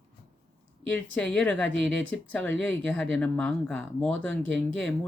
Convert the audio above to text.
일체 여러 가지 일에 집착을 여의게 하려는 마음과 모든 경계에.